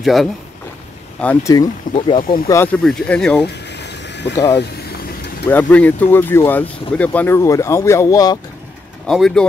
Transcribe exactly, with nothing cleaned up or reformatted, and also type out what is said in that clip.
And thing, but we are come across the bridge anyhow because we are bringing it to our viewers. We're up on the road and we are walk and we don't.